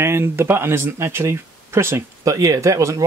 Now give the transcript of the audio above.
And the button isn't actually pressing. But yeah, that wasn't right.